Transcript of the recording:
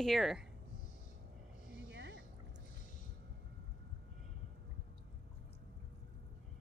Here. Did you get it?